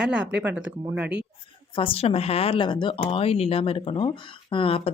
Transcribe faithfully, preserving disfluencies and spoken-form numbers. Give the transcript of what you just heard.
ஹேரில் அப்ளை பண்ணுறதுக்கு முன்னாடி ஃபஸ்ட் நம்ம ஹேரில் வந்து ஆயில் இல்லாமல் இருக்கணும். அப்போ.